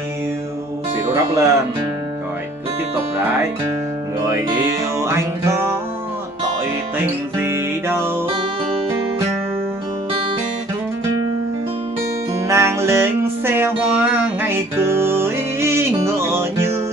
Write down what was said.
Xì đô róc lên rồi cứ tiếp tục đấy. Người yêu anh có tội tình gì đâu, nàng lên xe hoa ngày cưới ngựa như.